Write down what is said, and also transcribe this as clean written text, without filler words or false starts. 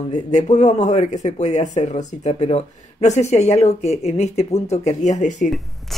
Después vamos a ver qué se puede hacer, Rosita, pero no sé si hay algo que en este punto querrías decir.